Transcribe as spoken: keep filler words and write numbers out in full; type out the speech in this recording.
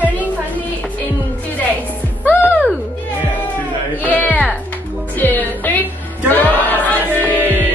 Turning twenty in two days. Woo! Yeah, two days. Yeah. Two, three. Go!